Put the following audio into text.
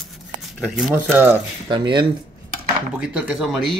Trajimos también un poquito de queso amarillo.